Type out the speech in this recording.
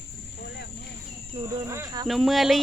หนูโดนบังคับ หนูเมื่อยหรือ